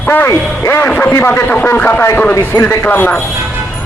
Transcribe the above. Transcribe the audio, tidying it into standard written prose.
কই এর প্রতিবাদে তো কলকাতায় কোনো মিছিল দেখলাম না।